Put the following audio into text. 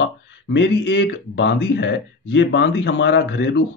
मेरी एक बांदी है, ये बांदी हमारा घरेलू।